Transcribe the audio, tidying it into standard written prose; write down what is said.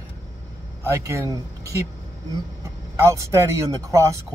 I can keep out steady in the cross.